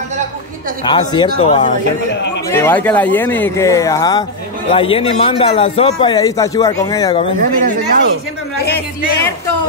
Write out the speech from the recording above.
Ah, cierto, ah, cierto. Igual que la Jenny, que ajá, la Jenny manda la sopa y ahí está Sugar con ella comiendo. Es cierto.